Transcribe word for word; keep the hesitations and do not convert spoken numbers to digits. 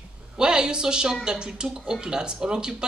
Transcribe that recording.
Why are you so shocked that we took Oplats or occupied?